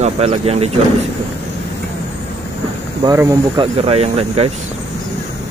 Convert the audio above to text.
Apa lagi yang dijual di situ. Baru membuka gerai yang lain, guys.